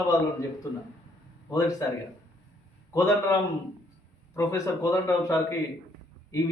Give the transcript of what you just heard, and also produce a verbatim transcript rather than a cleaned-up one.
హైదరాబాద్లో చెప్తున్నా మొదటిసారిగా కోదండరామ్, ప్రొఫెసర్ కోదండరామ్ సార్కి ఈ.